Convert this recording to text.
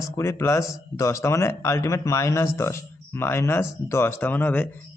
20 plus 10, তার মানে ultimate -10, -10, তার মানে হবে।